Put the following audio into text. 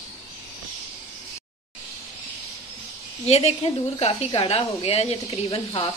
ये देखें दूध काफ़ी गाढ़ा हो गया है, ये तकरीबन हाफ।